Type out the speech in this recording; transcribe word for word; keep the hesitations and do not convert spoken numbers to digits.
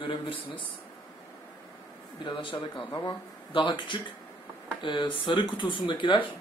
Görebilirsiniz. Biraz aşağıda kaldı ama daha küçük. Ee, sarı kutusundakiler.